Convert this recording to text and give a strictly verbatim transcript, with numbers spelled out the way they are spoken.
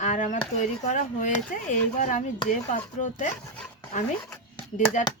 আর আমার তৈরি করা হয়েছে। এইবার আমি যে পাত্রতে আমি ডেজার্ট।